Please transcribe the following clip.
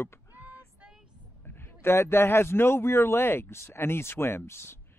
That has no rear legs, and he swims.